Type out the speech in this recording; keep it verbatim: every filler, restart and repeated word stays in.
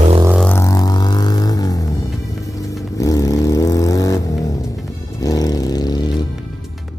(no speech)